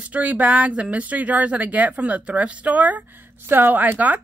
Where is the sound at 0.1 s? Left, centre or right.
Right.